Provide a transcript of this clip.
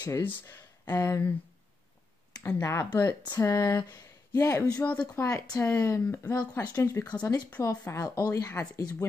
And that, but yeah, it was rather quite strange because on his profile all he has is women.